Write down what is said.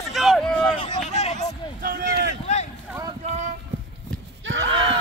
Go!